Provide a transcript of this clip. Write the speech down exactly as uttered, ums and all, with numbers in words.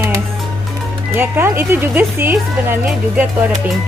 Ya kan? Itu juga sih sebenarnya juga tuh ada pink.